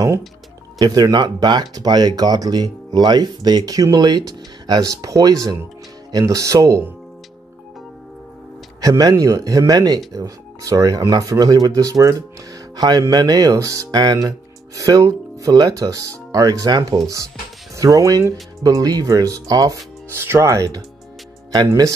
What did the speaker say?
If they're not backed by a godly life, they accumulate as poison in the soul. Sorry, I'm not familiar with this word. Hymenaeus and Philetus are examples, throwing believers off stride and